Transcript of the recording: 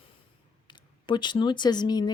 Почнуться зміни.